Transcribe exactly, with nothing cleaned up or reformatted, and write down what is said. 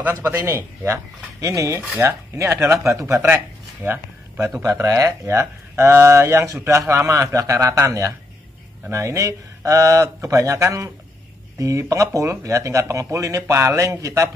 Kan seperti ini ya. Ini ya, ini adalah batu baterai ya, batu baterai ya, eh, yang sudah lama, sudah karatan ya. Nah, ini eh, kebanyakan di pengepul ya, tingkat pengepul ini paling kita.